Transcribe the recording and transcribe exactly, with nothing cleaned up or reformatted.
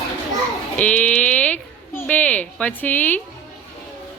એક, બે, પછી.